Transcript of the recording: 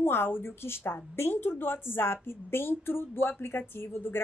Um áudio que está dentro do WhatsApp, dentro do aplicativo do